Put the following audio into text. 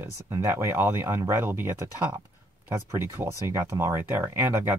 And that way all the unread will be at the top. That's pretty cool. So you got them all right there. And I've got